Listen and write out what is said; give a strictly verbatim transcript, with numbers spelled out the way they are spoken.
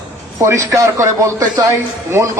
পরিষ্কার করে বলতে চাই, মূল।